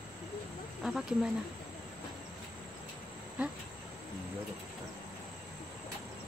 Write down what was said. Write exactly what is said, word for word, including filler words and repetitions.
Apa gimana? Hah? Iya toh.